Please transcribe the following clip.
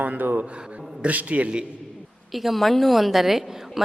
ಒಂದು ದೃಷ್ಟಿಯಲ್ಲಿ? ಈಗ ಮಣ್ಣು ಅಂದರೆ.